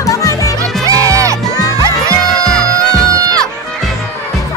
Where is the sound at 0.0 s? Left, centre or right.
Left.